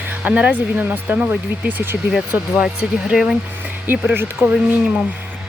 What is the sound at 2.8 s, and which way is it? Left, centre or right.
Speech, centre.